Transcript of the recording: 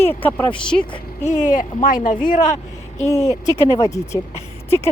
І копровщик, і майна віра, і тільки не водитель. Тільки.